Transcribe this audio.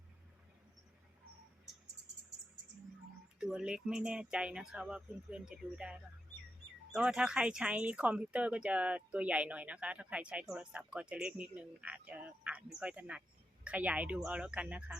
ตัวเล็กไม่แน่ใจนะคะว่าเพื่อนๆจะดูได้ป่ะ ก็ถ้าใครใช้คอมพิวเตอร์ก็จะตัวใหญ่หน่อยนะคะ ถ้าใครใช้โทรศัพท์ก็จะเล็กนิดนึง อาจจะอ่านไม่ค่อยถนัดขยายดูเอาแล้วกันนะคะ